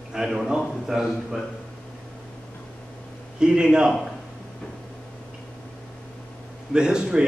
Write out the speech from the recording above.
I don't know if it does, but heating up. The history